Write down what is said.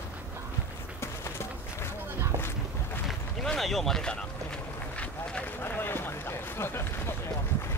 今のはよう待てたな。あれはよう待てた。